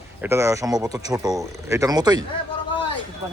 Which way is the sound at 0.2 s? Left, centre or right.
Centre.